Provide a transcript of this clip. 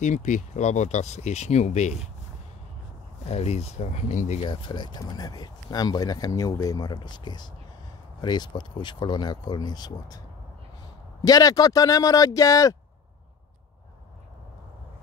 Impi, Labotas és New Bay. Eliza, mindig elfelejtem a nevét. Nem baj, nekem New Bay marad, az kész. A részpatkó is Colonel Collins volt. Gyere, Kata, ne maradj el!